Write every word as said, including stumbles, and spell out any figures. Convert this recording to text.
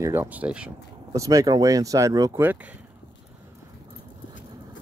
Your dump station. Let's make our way inside real quick.